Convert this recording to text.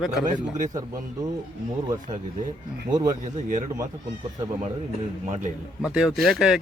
Ramesh Gugri sir ಬಂದು 3 ವರ್ಷ ಆಗಿದೆ. 3 ವರ್ಷದಿಂದ ಎರಡು ಮಾತ್ರ ಕುಂದುಕೊರತೆ ಸಭೆ ಮಾಡಿದ್ರೆ, ಇನ್ನು ಮಾಡಲೇ ಇಲ್ಲ. ಮತ್ತೆ ಇವತ್ತು ಏಕಾಏಕಿ.